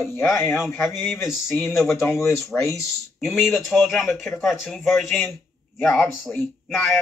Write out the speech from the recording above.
Yeah, I am. Have you even seen the Redonkulous Race? You mean the Total Drama Paper Cartoon version? Yeah, obviously. Not.